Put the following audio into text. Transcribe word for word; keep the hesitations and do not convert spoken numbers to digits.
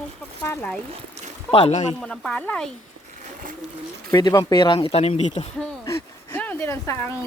Palay. Palay. Mo ng palay. Pwede bang perang itanim dito? Hmm. Ganon din ang sa ang.